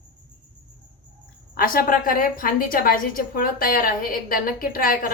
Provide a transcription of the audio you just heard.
अशा प्रकारे फांदीच्या भाजीचे फळं तयार आहे. एकदा नक्की ट्राय करा.